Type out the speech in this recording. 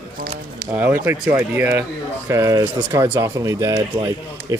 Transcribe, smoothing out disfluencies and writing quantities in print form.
I only played 2 Idea because this card's oftenly dead. Like, if